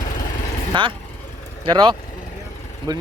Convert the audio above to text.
Ha? Garo?